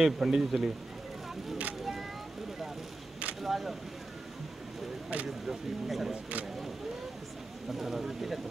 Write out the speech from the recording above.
पंडित जी चलिए।